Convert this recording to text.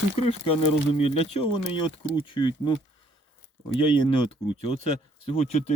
Цю кришку я не розумію, для чого вони її відкручують. Ну, я її не відкручую. Оце всього 4.